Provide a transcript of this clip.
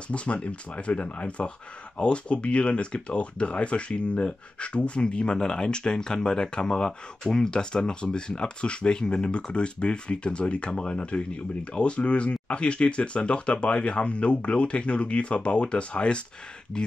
Das muss man im Zweifel dann einfach ausprobieren. Es gibt auch drei verschiedene Stufen, die man dann einstellen kann bei der Kamera, um das dann noch so ein bisschen abzuschwächen. Wenn eine Mücke durchs Bild fliegt, dann soll die Kamera natürlich nicht unbedingt auslösen. Ach, hier steht es jetzt dann doch dabei, wir haben No-Glow-Technologie verbaut. Das heißt, die